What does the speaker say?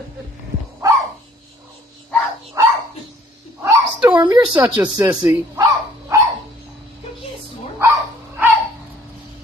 Storm, you're such a sissy. Come here, Storm.